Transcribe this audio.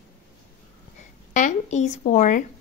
M is for.